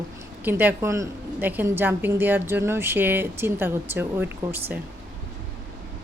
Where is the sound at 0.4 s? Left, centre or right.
Centre.